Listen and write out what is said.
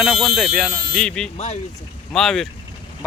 बियाणं कोणतं आहे बियाणं? बी बी. महावीरचं. महावीर.